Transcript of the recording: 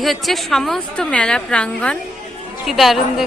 হচ্ছে সমস্ত মেলা প্রাঙ্গণ, কি দারুণ।